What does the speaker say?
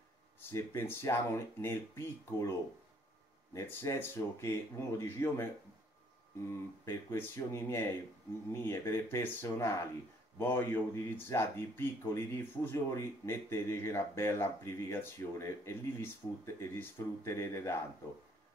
Se pensiamo nel piccolo, nel senso che uno dice io per questioni mie, personali, voglio utilizzare dei piccoli diffusori, metteteci una bella amplificazione e lì li sfrutterete tanto.